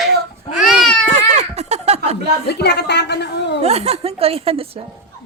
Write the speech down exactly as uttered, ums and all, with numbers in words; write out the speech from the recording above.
Uy, kinakataan ka na, oh. Koreano siya.